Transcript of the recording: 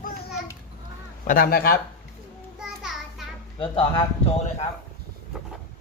มาทำนะครับ ตัวต่อครับ เดินต่อครับ โชว์เลยครับ